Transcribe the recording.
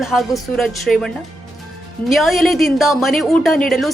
ಹಾಗೂ ಸೂರಜ್ ರೇವಣ್ಣ. ನ್ಯಾಯಾಲಯದಿಂದ ಮನೆ ಊಟ ನೀಡಲು.